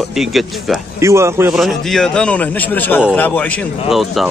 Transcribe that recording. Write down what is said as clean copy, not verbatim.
Igga tteffaḥ. Iwa a xuya Brahim. Hdiya Danone, hna cmir 24.